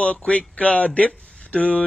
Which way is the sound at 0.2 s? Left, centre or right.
Left.